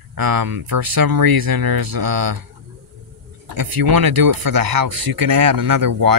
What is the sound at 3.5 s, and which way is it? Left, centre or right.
Speech, right.